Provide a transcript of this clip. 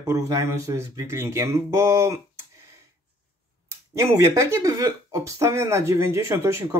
Porównajmy sobie z Bricklinkiem, bo nie mówię, pewnie by obstawiam na 98,